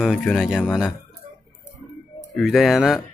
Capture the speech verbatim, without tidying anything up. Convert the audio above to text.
Mumkin ekan mana. Uyda yana.